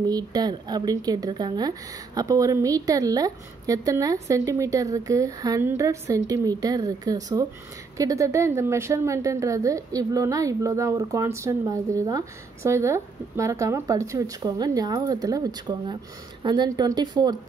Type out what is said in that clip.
Metre அப்படின்னு கேட்டிருக்காங்க. அப்போ ஒரு மீட்டரில் எத்தனை சென்டிமீட்டர் இருக்குது? 100 சென்டிமீட்டர் இருக்குது. ஸோ கிட்டத்தட்ட இந்த மெஷர்மெண்ட்டுன்றது இவ்வளோனா இவ்வளோ தான், ஒரு கான்ஸ்டன்ட் மாதிரி தான். ஸோ இதை மறக்காமல் படித்து வச்சுக்கோங்க, ஞாபகத்தில் வச்சுக்கோங்க. And then 24th.